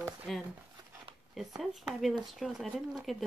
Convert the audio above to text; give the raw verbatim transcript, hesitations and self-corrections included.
And it says Fabulous Straws. I didn't look at the